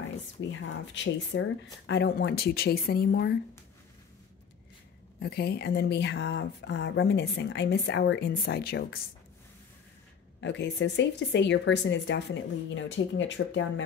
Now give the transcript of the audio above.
We have Chaser. I don't want to chase anymore. Okay, and then we have Reminiscing. I miss our inside jokes. Okay, so safe to say your person is definitely, you know, taking a trip down